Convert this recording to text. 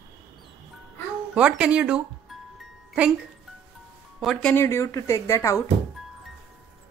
What can you do? Think. What can you do to take that out?